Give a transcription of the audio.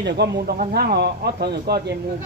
Ntawm koj mus rau qab hnab ho ob thawv ntawm koj ces mus.